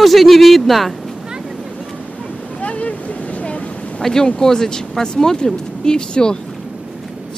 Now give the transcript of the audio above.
Уже не видно. Пойдем козочек посмотрим, и все.